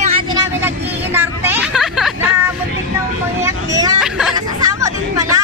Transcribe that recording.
Yung ate namin nag-iinarte na muntik na umiyak-iyak. Pero sasama din pala.